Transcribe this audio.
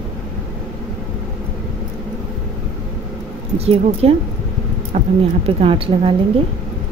ये हो गया। अब हम यहाँ पे गांठ लगा लेंगे।